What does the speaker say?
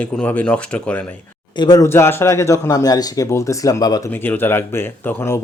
কোনোভাবে নষ্ট করে নাই। এবার রোজা আসার আগে যখন আমি আরিশাকে বলতেছিলাম বাবা তুমি কি রোজা রাখবে, তখন ও